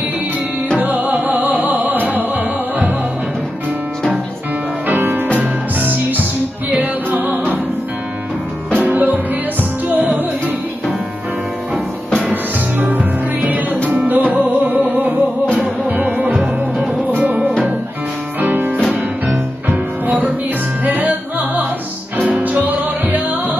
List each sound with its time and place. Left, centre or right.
0.7 s music: right
4.8 s music: right
8.8 s music: right
12.7 s music: right
16.3 s music: centre
18.4 s music: right